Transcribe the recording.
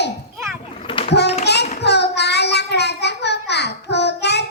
खोक्यात खोका लाकडाचा खोका, खोक्यात.